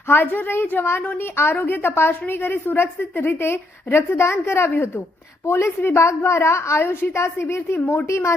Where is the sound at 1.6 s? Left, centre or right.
Left.